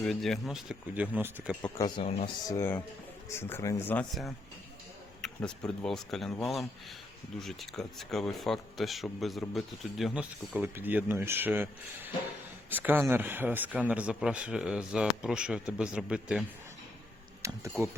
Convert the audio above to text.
Діагностику. Діагностика показує у нас синхронізація, розпредвал з коленвалом. Дуже цікавий факт, те, щоб зробити тут діагностику, коли під'єднуєш сканер, сканер запрошує тебе зробити таку.